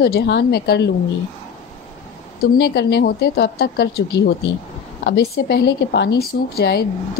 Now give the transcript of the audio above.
तो जहान मैं कर लूँगी। तुमने करने होते तो अब तक कर चुकी होती। अब इससे पहले कि पानी सूख जाए।